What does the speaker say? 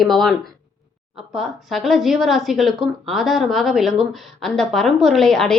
ஹிமவான். அப்பா, சகல ஜீவராசிகளுக்கும் ஆதாரமாக விளங்கும் அந்த பரம்பொருளை அடைய.